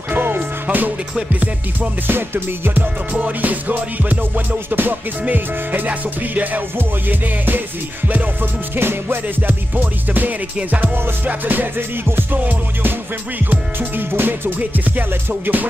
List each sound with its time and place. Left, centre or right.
0.1 s music: right
2.1 s music: right
3.1 s music: right
8.7 s music: right